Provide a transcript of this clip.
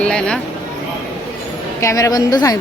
आहे ना, कॅमेरा बंद सांगितलं.